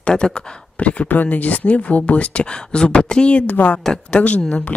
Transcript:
Остаток прикрепленной десны в области зуба 3 и 2. Также